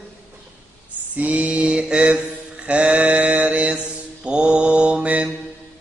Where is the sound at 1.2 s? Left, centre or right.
Right.